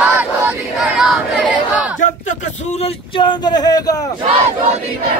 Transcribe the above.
जब तक सूरज चांद रहेगा।